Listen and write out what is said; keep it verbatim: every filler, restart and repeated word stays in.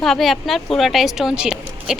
ভাবে আপনার পুরাটা স্টোন ছিল। এটা।